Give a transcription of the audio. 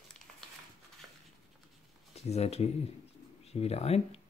Die Seite hier wieder ein.